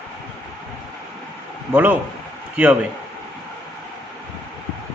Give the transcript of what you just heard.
বলো কি হবে?